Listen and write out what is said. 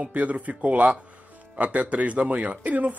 Pedro ficou lá até 3 da manhã. Ele não